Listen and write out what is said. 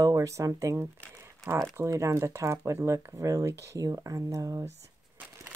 Or something hot glued on the top would look really cute on those.